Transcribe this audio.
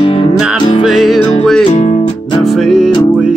Not fade away, not fade away.